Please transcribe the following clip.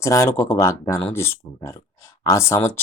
సంవత్సరానికి ఒక వాగ్దానం చేసుకుంటారు. ఆ సంవత్సరం.